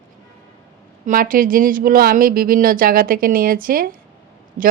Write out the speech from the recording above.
মাটির জিনিসগুলো আমি বিভিন্ন জায়গা থেকে নিয়েছি।